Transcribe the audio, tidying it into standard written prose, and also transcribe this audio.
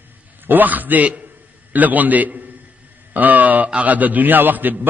وخت دی لږ غوندې هغه د دنیا وخت دی.